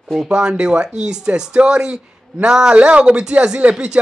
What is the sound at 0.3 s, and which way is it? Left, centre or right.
Speech, centre.